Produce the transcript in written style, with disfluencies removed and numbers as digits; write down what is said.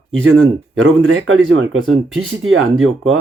이제는 여러분들이 헷갈리지 말 것은 비시디아 안디옥과